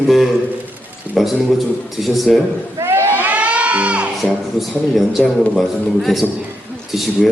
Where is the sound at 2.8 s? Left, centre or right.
Right.